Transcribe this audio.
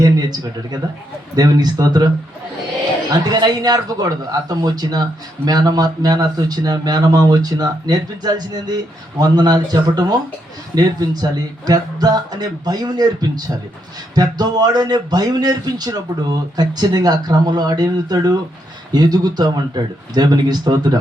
నేర్చుకుంటాడు కదా. దేవునికి స్తోత్రం. అందుకని అవి నేర్పకూడదు. అత్తమ్మ వచ్చినా, మేనత్త వచ్చినా, మేనమామ వచ్చినా నేర్పించాల్సింది వందనాలు చెప్పటము నేర్పించాలి. పెద్ద అనే భయం నేర్పించాలి. పెద్దవాడు అనే భయం నేర్పించినప్పుడు ఖచ్చితంగా ఆ క్రమంలో ఆడేమవుతాడు? ఎదుగుతూ ఉంటాడు. దేవునికి స్తోత్రం.